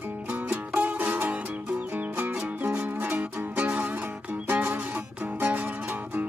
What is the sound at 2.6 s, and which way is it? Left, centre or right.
Music, right.